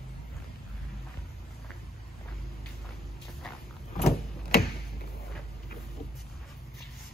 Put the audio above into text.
(no speech)